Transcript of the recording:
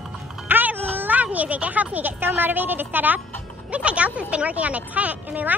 I love music. It helps me get so motivated to set up. Looks like Elsa's been working on the tent, and my last